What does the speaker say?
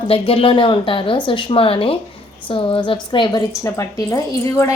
దగ్గరలోనే ఉంటారు, సుష్మా అని. సో సబ్స్క్రైబర్ ఇచ్చిన పట్టీలు ఇవి కూడా.